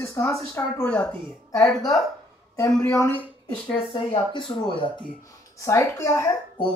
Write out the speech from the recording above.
कहाँ से स्टार्ट हो जाती है? Eight the embryonic stage से ही आपकी शुरू हो जाती है। साइट क्या है?